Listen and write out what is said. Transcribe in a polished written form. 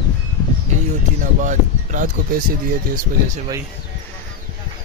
यही होती ना बात, रात को पैसे दिए थे इस वजह से भाई।